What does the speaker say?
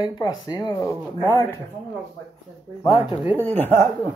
Vem pra cima, Marta. Marta, vira de lado.